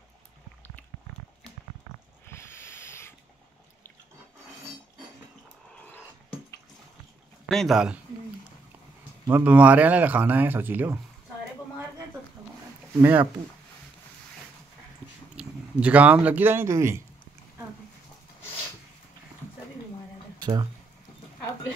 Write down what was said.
नहीं दाल। मैं बमारें आह्ला खाना ऐ, सोची लैओ। सारे बमार गै तुस बमार। में आपूं जुकाम लग्गी दा नी तुगी? हाँ। सभी बीमार हैं। अच्छा। आप।